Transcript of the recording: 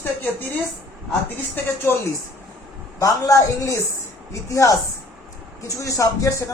থেকে 30 আর 30 থেকে 40। বাংলা, ইংলিশ, ইতিহাস, কিছু কিছু সাবজেক্ট সেখানে।